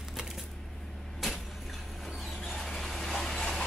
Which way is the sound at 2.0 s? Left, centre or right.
Centre.